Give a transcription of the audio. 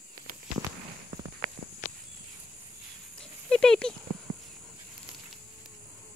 Hey, baby.